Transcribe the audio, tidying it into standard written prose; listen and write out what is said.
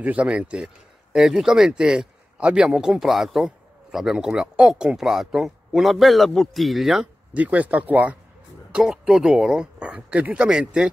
Giustamente abbiamo comprato, ho comprato una bella bottiglia di questa qua, Cotto d'Oro, che giustamente.